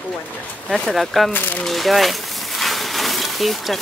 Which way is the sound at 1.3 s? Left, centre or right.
Left.